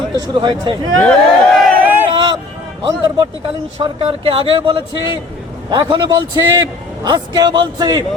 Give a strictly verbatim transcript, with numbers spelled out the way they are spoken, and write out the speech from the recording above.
শুরু হয়েছে। আমরা অন্তর্বর্তীকালীন সরকারকে আগেও বলেছি, এখনো বলছি, আজকেও বলছি।